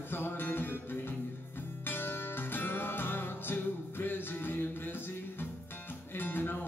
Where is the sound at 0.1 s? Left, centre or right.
Left.